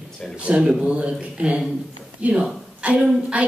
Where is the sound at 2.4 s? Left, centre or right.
Right.